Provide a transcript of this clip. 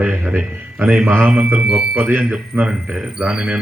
హరే అనే ఈ మహామంత్రం గొప్పది అని చెప్తున్నానంటే దాన్ని నేను.